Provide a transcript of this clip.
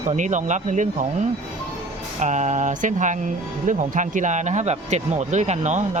ตอนนี้รองรับในเรื่องของ เส้นทางเรื่องของทางกีฬานะฮะแบบ 7 โหมดด้วยกันเนาะ